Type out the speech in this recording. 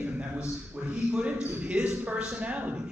That was what he put into it, his personality.